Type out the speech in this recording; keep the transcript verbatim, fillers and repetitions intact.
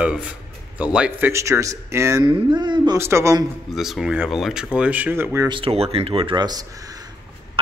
Of the light fixtures in, most of them. This one we have an electrical issue that we are still working to address.